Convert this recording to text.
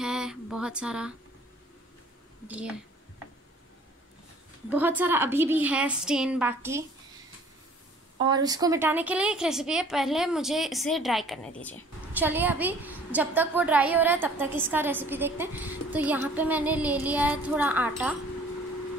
है बहुत सारा, ये बहुत सारा अभी भी है स्टेन बाकी, और उसको मिटाने के लिए एक रेसिपी है। पहले मुझे इसे ड्राई करने दीजिए। चलिए अभी जब तक वो ड्राई हो रहा है तब तक इसका रेसिपी देखते हैं। तो यहाँ पे मैंने ले लिया है थोड़ा आटा।